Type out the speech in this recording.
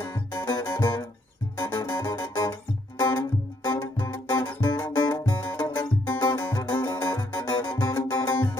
(no speech)